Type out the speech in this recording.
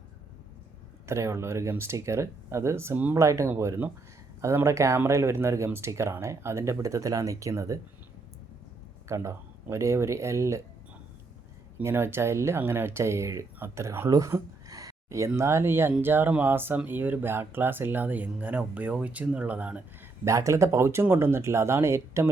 ഇത്രയേ ഉള്ളൂ ഒരു ഗം സ്റ്റിക്കർ. അത് സിമ്പിളായിട്ടങ്ങ് പോരുന്നു. അത് നമ്മുടെ ക്യാമറയിൽ വരുന്ന ഒരു ഗം സ്റ്റിക്കറാണ്. അതിന്റെ പിടുത്തത്തിലാണ് നിൽക്കുന്നത്. കണ്ടോ, ഒരേ ഒരു എൽ, ഇങ്ങനെ വെച്ചാൽ എൽ, അങ്ങനെ വെച്ചാൽ 7, അത്രയേ ഉള്ളൂ. എന്നാലും ഈ 5-6 മാസം ഈ ഒരു ബാക്ക് ഗ്ലാസ് ഇല്ലാതെ എങ്ങനെ ഉപയോഗിച്ചു എന്നുള്ളതാണ്. ബാക്കിലത്തെ പൗച്ചും കൊണ്ടുവന്നിട്ടില്ല. അതാണ് ഏറ്റവും.